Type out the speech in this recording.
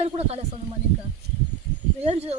కూడా కాలేదు స్వామి మాది. ఇంకా ఏం.